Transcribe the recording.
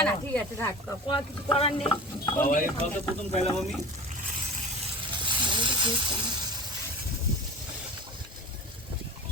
না, ঠিক আছে, থাক, কিছু করার নেই। বাবা, এই ফলটা প্রথম খাইলাম আমি।